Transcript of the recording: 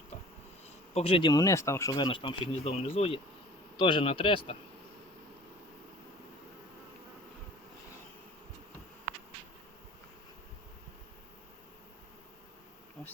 Так. Покажи, Діму, вниз, там, що видно, що там ще гніздо внизу є. Теж на 300. Ось.